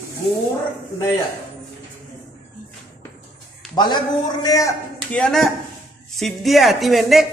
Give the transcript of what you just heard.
ඝූර්ණය. බලඝූර්ණය කියන සිද්ධිය ඇති වෙන්නේ.